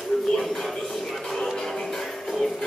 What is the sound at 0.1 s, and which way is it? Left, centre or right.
Music, centre.